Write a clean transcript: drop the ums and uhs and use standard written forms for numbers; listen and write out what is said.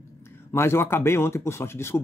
Mas eu acabei ontem, por sorte, descobrindo.